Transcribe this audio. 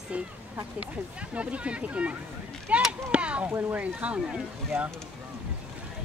See, practice, because nobody can pick him up when we're in town, right? Yeah.